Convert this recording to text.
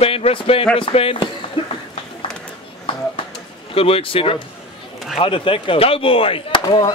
Wristband, wristband, wristband. Good work, Cedric. How did that go? Go, boy!